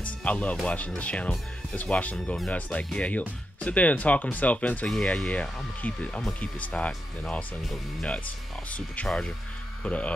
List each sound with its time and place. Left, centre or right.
0.2 s speech: left
9.0 s speech: centre
9.8 s speech: left